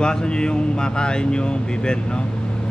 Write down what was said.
Iwasan nyo yung makain yung bibel, no?